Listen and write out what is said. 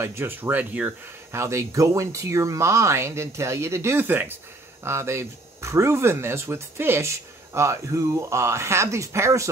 I just read here how they go into your mind and tell you to do things. They've proven this with fish who have these parasites.